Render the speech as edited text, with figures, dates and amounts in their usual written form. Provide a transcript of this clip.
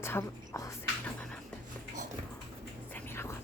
쌤이라고 하면 안 돼. 쌤이라고 하면.